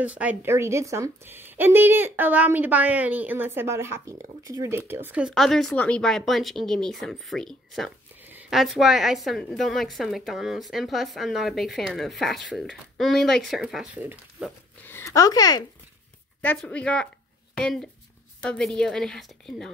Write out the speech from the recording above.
I already did some. And they didn't allow me to buy any unless I bought a Happy Meal, which is ridiculous, because others let me buy a bunch and give me some free. So that's why I don't like some McDonald's. And plus, I'm not a big fan of fast food. Only like certain fast food. But, okay, that's what we got. End of video, and it has to end on.